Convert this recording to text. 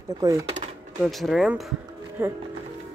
Такой Dodge Ram.